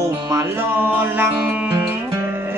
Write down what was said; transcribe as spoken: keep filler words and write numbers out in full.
Mà lo lắng.